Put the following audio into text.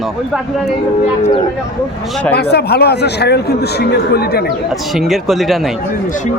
বাচ্চা ভালো আছে সাইকেল, কিন্তু সিংহের কলিটা নেই। আচ্ছা, সিংহের কলিটা নেই। জি, সিং।